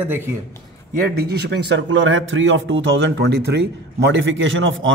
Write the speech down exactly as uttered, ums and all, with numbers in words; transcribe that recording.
देखिए, ये DG shipping circular है three of two thousand twenty three, modification of.